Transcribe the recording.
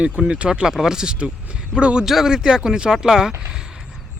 కొన్ని చోట్ల ప్రదర్శిస్తూ ఇప్పుడు ఉద్యోగరీత్యా కొన్ని చోట్ల.